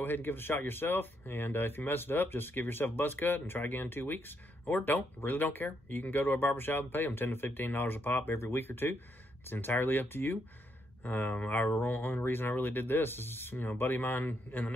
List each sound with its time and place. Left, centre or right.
0.0 s speech: left